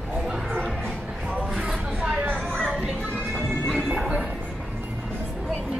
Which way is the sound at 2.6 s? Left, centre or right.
Right.